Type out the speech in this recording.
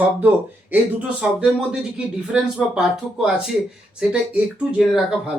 শব্দ, এই দুটো শব্দের মধ্যে যে কি ডিফারেন্স বা পার্থক্য আছে সেটা একটু জেনে রাখা ভালো।